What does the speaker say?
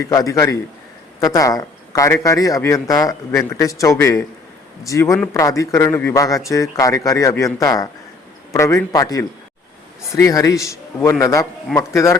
अधिकारी तथा कार्यकारी अभियंता व्यंकटेश चौबे, जीवन प्राधिकरण विभागाचे कार्यकारी अभियंता प्रवीण पाटील, श्री हरीश व नदाफ मक्तेदार.